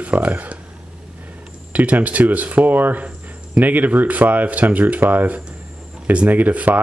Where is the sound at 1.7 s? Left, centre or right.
Right.